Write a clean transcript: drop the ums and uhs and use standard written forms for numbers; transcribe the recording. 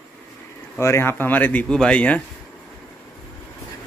और यहाँ पर हमारे दीपू भाई हैं।